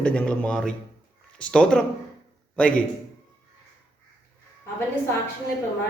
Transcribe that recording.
ഞങ്ങൾ മാറി. സ്തോത്രം. വൈകി. അവന്റെ സാക്ഷ്യങ്ങളെ.